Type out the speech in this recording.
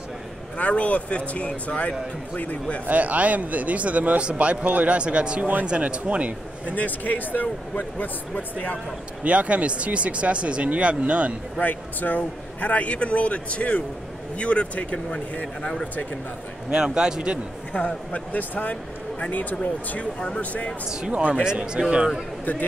And I roll a 15, so I completely whiffed. These are the most bipolar dice. I've got 2 ones and a 20. In this case, though, what's the outcome? The outcome is 2 successes, and you have none. Right. So had I even rolled a 2, you would have taken 1 hit, and I would have taken nothing. Man, I'm glad you didn't. But this time, I need to roll 2 armor saves. 2 armor saves, okay. The